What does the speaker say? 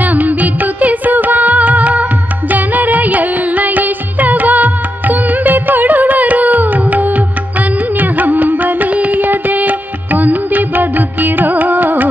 ನಂಬಿ ತುತಿಸುವ ಜನರ ಎಲ್ಲ ಇಷ್ಟವ ತುಂಬಿಕೊಡುವರು. ಅನ್ಯ ಹಂಬಲಿಯದೆ ಹೊಂದಿ ಬದುಕಿರೋ.